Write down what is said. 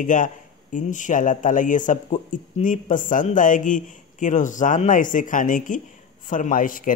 इंशाअल्लाह ताला ये सबको इतनी पसंद आएगी कि रोज़ाना इसे खाने की फरमाइश करें।